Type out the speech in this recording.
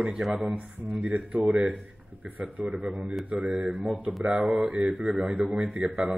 Chiamato un direttore, più che fattore, proprio un direttore molto bravo, e qui abbiamo i documenti che parlano.